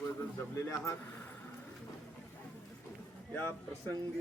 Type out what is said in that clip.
जमलेले आहात. या प्रसंगी.